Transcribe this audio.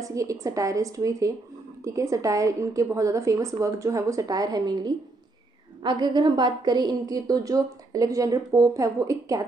ये एक सटायरिस्ट भी थे, ठीक है। सटायर इनके बहुत ज़्यादा फेमस वर्क जो है वो सटायर है मेनली। आगे अगर हम बात करें इनकी तो जो अलेक्जेंडर पोप है वो एक